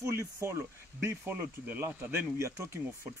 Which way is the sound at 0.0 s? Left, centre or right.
Right.